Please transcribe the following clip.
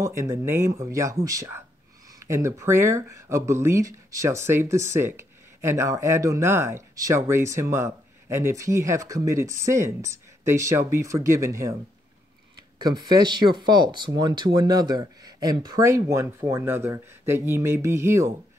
In the name of Yahusha. And the prayer of belief shall save the sick, and our Adonai shall raise him up. And if he have committed sins, they shall be forgiven him. Confess your faults one to another, and pray one for another, that ye may be healed.